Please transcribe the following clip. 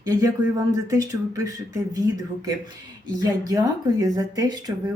Я дякую вам за те, що ви пишете відгуки. Я дякую за те, що ви